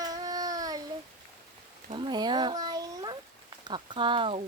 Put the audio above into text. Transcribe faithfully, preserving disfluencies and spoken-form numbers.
Mamaya. Ngayon ma? Kakao.